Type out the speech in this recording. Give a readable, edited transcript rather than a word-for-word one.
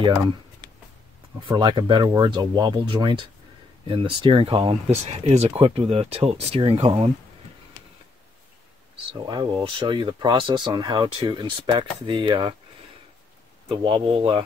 For lack of better words, a wobble joint in the steering column. This is equipped with a tilt steering column. So I will show you the process on how to inspect the wobble.